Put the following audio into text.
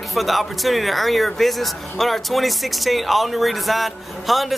For the opportunity to earn your business on our 2016 all-new redesigned Honda.